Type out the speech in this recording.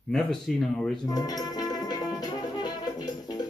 Never seen an original.